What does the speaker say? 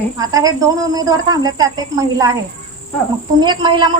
आता हे दोन उमेदवार थांबले, त्यात एक महिला आहे. मग तुम्ही एक महिला म्हणून.